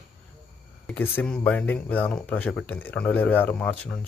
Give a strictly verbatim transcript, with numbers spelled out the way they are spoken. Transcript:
SIM binding విధానం ప్రవేశపెట్టింది. రెండు వేల ఇరవై ఆరు మార్చి నుంచి.